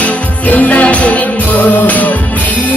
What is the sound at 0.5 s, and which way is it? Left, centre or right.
Music, left.